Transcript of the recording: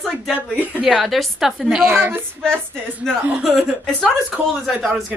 It's like deadly. Yeah, there's stuff in the air. We don't have asbestos, no. It's not as cold as I thought it was going